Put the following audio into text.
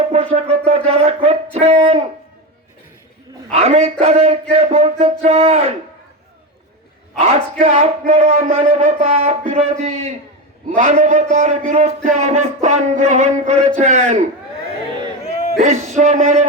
পোষকতা যারা করছেন, আমি তাদেরকে বলতে চাই, আজকে আপনারা মানবতা বিরোধী, মানবতার বিরুদ্ধে অবস্থান গ্রহণ করেছেন। বিশ্ব মানব।